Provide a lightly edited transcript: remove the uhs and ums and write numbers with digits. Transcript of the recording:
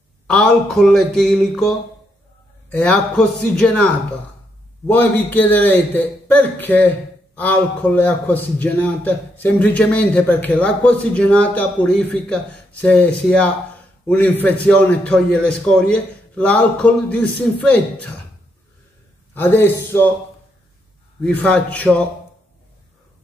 Alcol etilico e acqua ossigenata. Voi vi chiederete perché alcol e acqua ossigenata? Semplicemente perché l'acqua ossigenata purifica se si ha un'infezione, toglie le scorie, l'alcol disinfetta. Adesso vi faccio